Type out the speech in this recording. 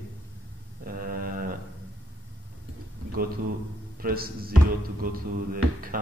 Go to press 0 to go to the.